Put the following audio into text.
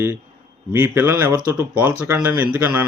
మీ పిల్లల్ని ఎవరితోటూ పోల్చకండి అని ఎందుకన్నాను?